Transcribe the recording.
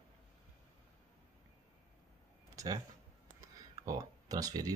Certo? Ó, transferir.